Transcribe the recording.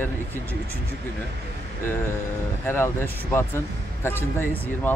İkinci, üçüncü günü herhalde Şubat'ın kaçındayız? 26.